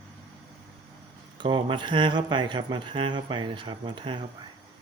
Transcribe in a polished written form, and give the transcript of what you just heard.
ก็มัด 5 เข้าไปครับ มัด 5 เข้าไปนะครับ มัด 5 เข้าไป